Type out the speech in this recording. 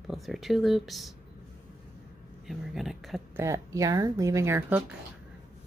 Pull through two loops, and we're going to cut that yarn, leaving our hook.